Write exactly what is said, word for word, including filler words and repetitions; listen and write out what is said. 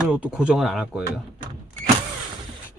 이것도 고정은 안 할 거예요.